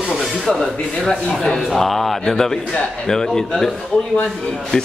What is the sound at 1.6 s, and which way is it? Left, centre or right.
A man's voice, centre.